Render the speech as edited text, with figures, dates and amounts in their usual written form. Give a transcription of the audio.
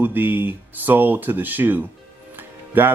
The sole to the shoe. Guys,